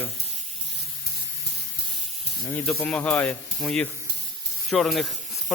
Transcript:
Мені допомагає в моїх чорних.